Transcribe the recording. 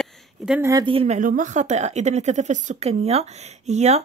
إذا هذه المعلومة خاطئة. إذا الكثافة السكانية هي.